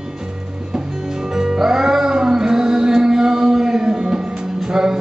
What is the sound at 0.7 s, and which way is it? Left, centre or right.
Music, centre.